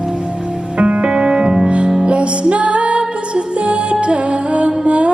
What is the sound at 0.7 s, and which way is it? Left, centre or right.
Music, right.